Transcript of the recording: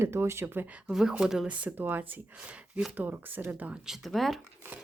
Для того, щоб ви виходили з ситуації. Вівторок, середа, четвер.